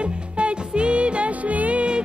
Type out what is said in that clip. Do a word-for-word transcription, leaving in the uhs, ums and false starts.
Egy színes.